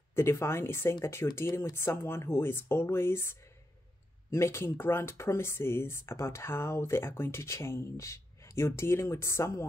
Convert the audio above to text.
The divine is saying that you're dealing with someone who is always making grand promises about how they are going to change. You're dealing with someone.